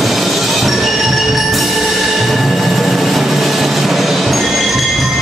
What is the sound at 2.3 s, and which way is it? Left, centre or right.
Vehicle, centre.